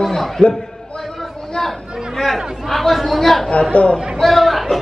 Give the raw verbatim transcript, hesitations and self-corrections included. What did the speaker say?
Lep. Kowe ngono munyer. Munyer. Aku wis munyer. Atau Kowe ora.